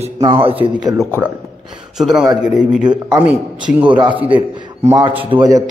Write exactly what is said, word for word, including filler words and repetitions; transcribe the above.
না হয় সেদিকে লক্ষ্য রাখবেন। সুতরাং আজকের এই ভিডিও আমি সিংহ রাশিদের মার্চ দু হাজার।